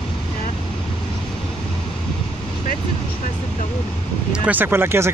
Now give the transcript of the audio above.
Ja. Spätzle und Schwester da oben. Questa è quella chiesa.